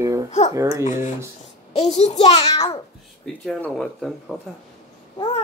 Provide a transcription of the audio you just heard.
Here he is. Is he down? Just be gentle with him. Hold on. No.